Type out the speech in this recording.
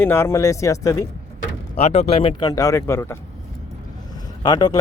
Normal AC వస్తుంది. Auto climate కంటే ఎవరేక్ బరోటా auto.